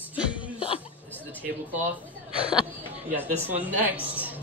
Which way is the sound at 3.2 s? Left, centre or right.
Centre.